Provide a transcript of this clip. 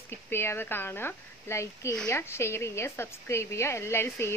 Skip ചെയ്യാതെ കാണുക, like ചെയ്യുക, ഷെയർ ചെയ്യുക, സബ്സ്ക്രൈബ് ചെയ്യുക. എല്ലാവരും സേഫ്.